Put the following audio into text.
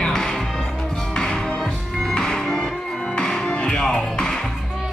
Yo.